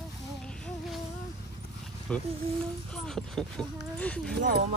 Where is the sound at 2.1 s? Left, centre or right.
Centre.